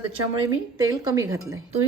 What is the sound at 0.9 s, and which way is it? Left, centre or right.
Speech, centre.